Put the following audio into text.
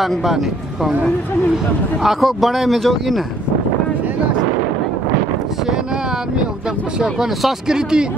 Bani, konggo. Akhok banai mejokina? Sena, army okdam siya kone sanskriti.